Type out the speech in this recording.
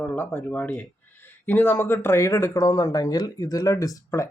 പരിപാടിയായി. ഇനി നമുക്ക് ട്രേഡ് എടുക്കണമെന്നുണ്ടെങ്കിൽ ഇതിലെ ഡിസ്പ്ലേ.